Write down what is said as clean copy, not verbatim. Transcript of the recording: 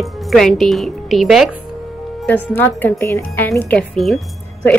20 tea bags. Does not contain any caffeine, so.